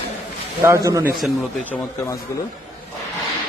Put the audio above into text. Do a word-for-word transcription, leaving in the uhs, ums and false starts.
তার জন্য নিচ্ছেন মূলত এই চমৎকার মাছগুলো।